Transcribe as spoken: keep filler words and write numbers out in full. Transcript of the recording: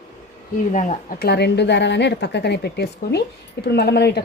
ఈ విధంగా అట్లా రెండు దారాలని అటు పక్కకనే పెట్టేసుకొని ఇప్పుడు మళ్ళీ మనం ఇటు.